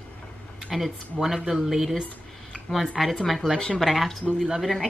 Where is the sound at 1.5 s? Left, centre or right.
Centre.